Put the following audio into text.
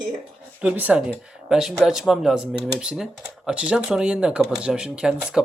Dur bir saniye. Ben şimdi açmam lazım benim hepsini. Açacağım, sonra yeniden kapatacağım. Şimdi kendisi.